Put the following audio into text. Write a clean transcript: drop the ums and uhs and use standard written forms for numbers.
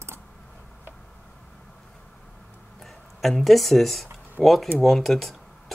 And this is what we wanted to